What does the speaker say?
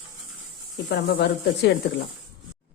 இப்போ நம்ம வறுத்தச்சு எடுத்துக்கலாம்.